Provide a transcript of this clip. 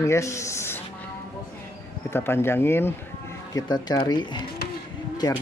Guys, kita panjangin, kita cari.